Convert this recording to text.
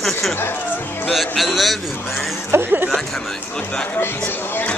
But I love you, man. Like that kind of, he looked that kind of messed up.